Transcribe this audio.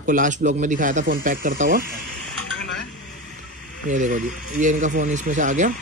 आपको last blog में दिखाया था फ़ोन पैक करता हुआ। ये देखो जी, ये इनका फ़ोन इसमें से आ गया।